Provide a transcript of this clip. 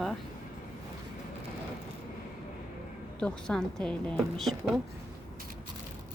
90 TL'ymiş bu.